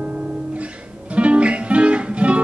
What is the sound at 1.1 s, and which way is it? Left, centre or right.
Music, right.